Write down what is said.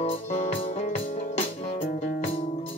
(no speech)